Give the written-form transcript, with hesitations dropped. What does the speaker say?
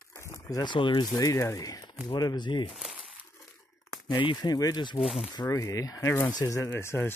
Because that's all there is to eat out here, is whatever's here. Now you think we're just walking through here. Everyone says that they're so